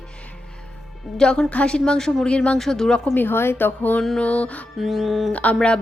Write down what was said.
যখন খাসির মাংস মুরগির মাংস দুরকমই হয় তখন আমরা।